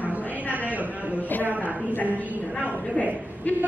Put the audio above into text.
说，哎，大家有没有需要打第三剂疫苗？那我们就可以。